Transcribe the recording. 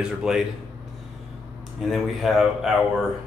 Razor blade. And then we have our